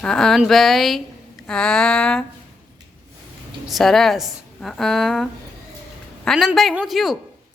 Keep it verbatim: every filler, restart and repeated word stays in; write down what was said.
હા ભાઈ, હા, સરસ. હા, આનંદભાઈ, શું થયું?